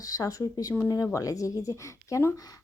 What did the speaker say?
শাশুড়ি পিসিমণিরা বলে যে কি যে কেন?